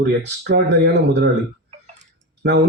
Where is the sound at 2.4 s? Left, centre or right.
Right.